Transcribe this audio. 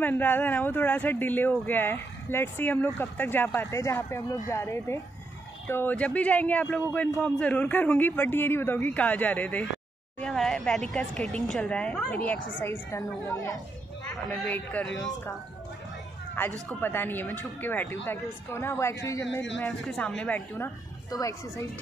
बन रहा था ना, वो थोड़ा सा डिले हो गया है। Let's see हम लोग कब तक जा पाते हैं जहाँ पे हम लोग जा रहे थे। तो जब भी जाएंगे आप लोगों को इन्फॉर्म ज़रूर करूँगी, बट ये नहीं बताऊँगी कहाँ जा रहे थे। अभी हमारा वैदिक का स्केटिंग चल रहा है, मेरी एक्सरसाइज डन हो गई है और मैं वेट कर रही हूँ उसका। आज उसको पता नहीं है, मैं छुप के बैठी हूँ ताकि उसको ना, वो एक्चुअली जब मैं उसके सामने बैठती हूँ ना तो वो एक्सरसाइज।